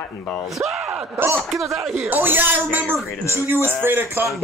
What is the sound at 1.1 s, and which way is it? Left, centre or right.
Speech, right.